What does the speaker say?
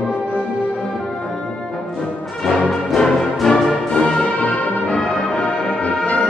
(no speech)